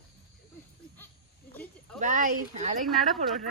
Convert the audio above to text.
ಬಾಯ್ ಅಲ್ಲಿಗೆ ನಡಪಡು.